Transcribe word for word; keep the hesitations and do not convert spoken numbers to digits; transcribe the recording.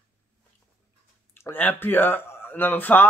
Een appje naar mijn vader.